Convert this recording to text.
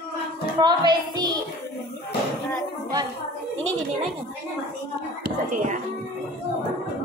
Profesi. Ini dinilai nggak? Saja ya.